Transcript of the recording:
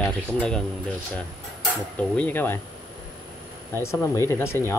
Thì cũng đã gần được 1 tuổi nha các bạn. Đấy, sóc Nam Mỹ thì nó sẽ nhỏ.